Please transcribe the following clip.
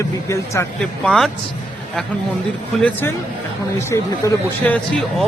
বিকেল 4:05, এখন মন্দির খুলেছেন। এখন এসে ভেতরে বসে আছি।